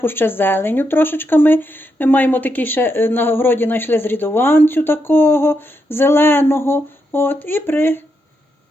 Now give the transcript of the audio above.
Ще зеленю трошечками. Ми маємо такий ще на городі знайшли зрідованцю такого зеленого. От, і.